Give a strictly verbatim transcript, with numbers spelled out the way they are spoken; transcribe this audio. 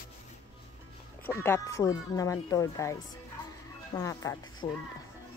Cat food naman to, guys. Mga cat food.